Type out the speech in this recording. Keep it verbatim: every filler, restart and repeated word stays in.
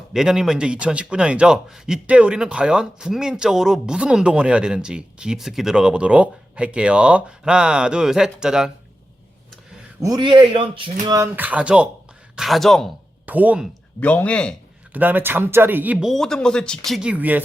내년이면 이제 이천십구 년이죠. 이때 우리는 과연 국민적으로 무슨 운동을 해야 되는지 깊숙이 들어가 보도록 할게요. 하나, 둘, 셋, 짜잔. 우리의 이런 중요한 가족, 가정, 돈, 명예, 그 다음에 잠자리, 이 모든 것을 지키기 위해서.